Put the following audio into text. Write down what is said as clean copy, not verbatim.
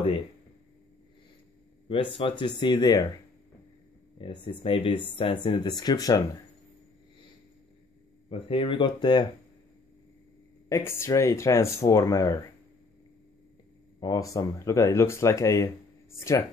Guess what you see there? Yes, it maybe stands in the description. But here we got the X-ray transformer. Awesome. Look at it, it looks like a scrap.